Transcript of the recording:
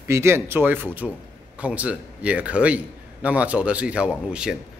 笔电作为辅助控制也可以。那么走的是一条网路线。